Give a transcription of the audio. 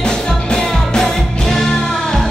Что мне гонят.